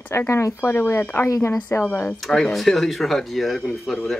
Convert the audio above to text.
Are going to be flooded with. Are you going to sell those? Are you going to sell these rods? Yeah, they're going to be flooded with that.